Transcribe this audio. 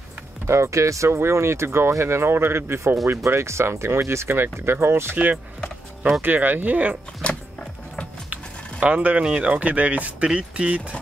Okay, so we'll need to go ahead and order it before we break something. We disconnected the hose here. Okay, right here. Underneath, okay, there is three teeth.